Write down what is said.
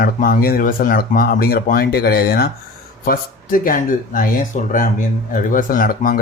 நடக்குமா, அங்கேருந்து ரிவர்சல் நடக்குமா அப்படிங்கிற பாயிண்ட்டே கிடையாது. ஏன்னா ஃபஸ்ட்டு கேண்டில் நான் ஏன் சொல்கிறேன் அப்படின்னு ரிவர்சல் நடக்குமாங்கிற.